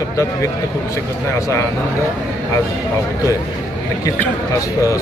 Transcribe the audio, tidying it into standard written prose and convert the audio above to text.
शब्दात व्यक्त करू शकत नाही असा आनंद आज होतोय. नक्कीच आज.